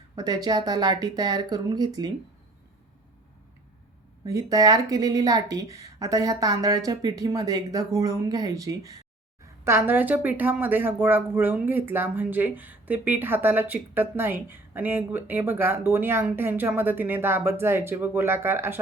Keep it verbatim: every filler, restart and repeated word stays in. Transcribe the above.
मग त्याची आता लाटी तयार करून घेतली. ही तयार केलेली लाटी आता ह्या तांदळाच्या पिठीमध्ये एकदा घोळवून घ्यायची. तांदळाच्या पिठामध्ये हा गोळा घोळवून घेतला म्हणजे ते पीठ हाताला चिकटत नाही. आणि एक हे बघा, दोन्ही अंगठ्यांच्या मदतीने दाबत जायचे व गोलाकार अशा.